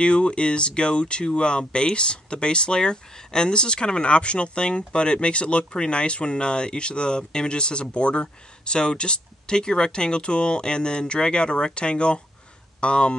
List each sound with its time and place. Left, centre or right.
0.0 s speech: left